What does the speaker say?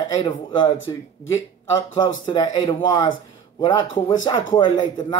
Eight of to get up close to that Eight of Wands, which I correlate the